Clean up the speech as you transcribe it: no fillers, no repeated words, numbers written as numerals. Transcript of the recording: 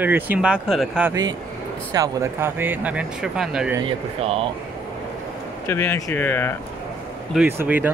这是星巴克的咖啡，下午的咖啡，那边吃饭的人也不少。这边是路易斯威登。